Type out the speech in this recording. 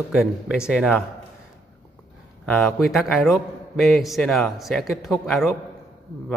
Token BCN. Quy tắc airdrop BCN sẽ kết thúc airdrop.